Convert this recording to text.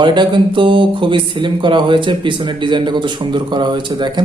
বডিটা কিন্তু খুবই স্লিম করা হয়েছে, পিছনের ডিজাইনটা কত সুন্দর করা হয়েছে দেখেন।